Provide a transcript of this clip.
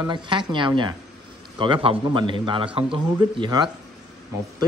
Nó khác nhau nha. Còn cái phòng của mình hiện tại là không có hú rít gì hết, một tí.